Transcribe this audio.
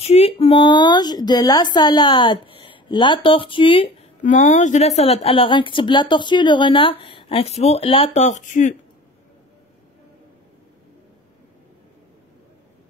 Mange de la salade. La tortue mange de la salade. Alors غنكتب la tortue, le renard, غنكتبو la tortue.